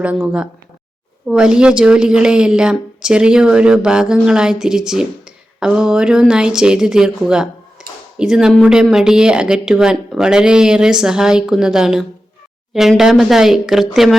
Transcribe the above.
തുടങ്ങുക. വലിയ ജോലികളെയെല്ലാം ചെറിയ ഓരോ ഭാഗങ്ങളായി തിരിച്ച് അവ ഓരോന്നായി ചെയ്തു തീർക്കുക. ഇത് നമ്മുടെ മടിയെ അകറ്റുവാൻ വളരെയേറെ സഹായിക്കുന്നതാണ്. രണ്ടാമതായി, കൃത്യമായി.